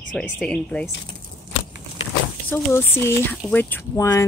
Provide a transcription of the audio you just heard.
So it stay in place. So we'll see which one.